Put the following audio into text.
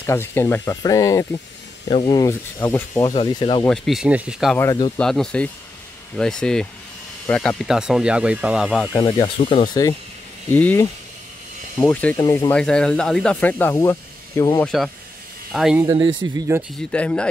Casas que tem ali mais pra frente. Tem alguns poços ali, sei lá, algumas piscinas que escavaram do outro lado, não sei. Vai ser pra captação de água aí, pra lavar a cana de açúcar, não sei. E mostrei também as imagens ali da frente da rua, que eu vou mostrar ainda nesse vídeo antes de terminar.